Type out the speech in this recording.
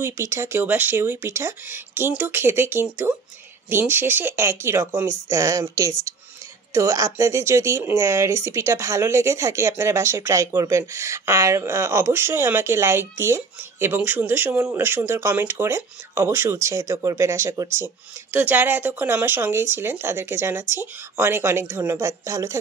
পিঠা, কেউ বা সেউই পিঠা, কিন্তু খেতে কিন্তু দিন শেষে একই রকম টেস্ট। তো আপনাদের যদি রেসিপিটা ভালো লেগে থাকে আপনারা বাসায় ট্রাই করবেন, আর অবশ্যই আমাকে লাইক দিয়ে এবং সুন্দর সুন্দর কমেন্ট করে অবশ্যই উৎসাহিত করবেন আশা করছি। তো যারা এতক্ষণ আমার সঙ্গেই ছিলেন তাদেরকে জানাচ্ছি অনেক অনেক ধন্যবাদ। ভালো থাকবেন।